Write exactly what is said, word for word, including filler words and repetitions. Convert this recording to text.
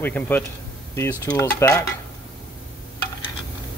We can put these tools back.